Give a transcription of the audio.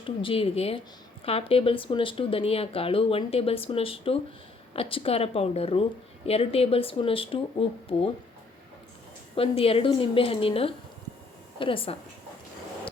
ಜೀರಿಗೆ, half table ಸ್ಪೂನಷ್ಟು ಧನಿಯಾ ಕಾಳು, 1 ಟೇಬಲ್ ಸ್ಪೂನಷ್ಟು ಅಚ್ಚ ಖಾರ ಪೌಡರು, 2 ಟೇಬಲ್ ಸ್ಪೂನಷ್ಟು ಉಪ್ಪು, 1-2 ನಿಂಬೆಹಣ್ಣಿನ ರಸ.